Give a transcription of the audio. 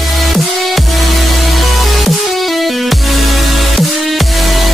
(no speech)